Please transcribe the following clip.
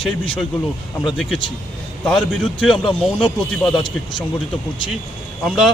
সেই বিষয়গুলো আমরা দেখেছি। তার বিরুদ্ধে আমরা মৌন প্রতিবাদ আজকে সংগঠিত করছি। আমরা।